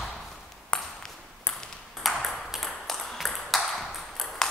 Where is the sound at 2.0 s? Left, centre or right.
Centre.